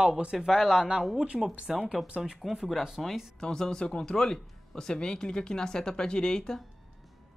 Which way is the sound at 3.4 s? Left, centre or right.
Centre.